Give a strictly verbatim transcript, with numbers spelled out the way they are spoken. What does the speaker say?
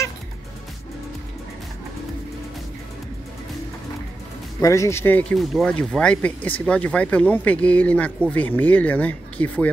Agora a gente tem aqui o Dodge Viper. Esse Dodge Viper eu não peguei ele na cor vermelha, né? Que foi